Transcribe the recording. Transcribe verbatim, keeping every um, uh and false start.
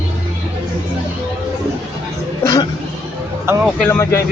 Ang okay naman dyan.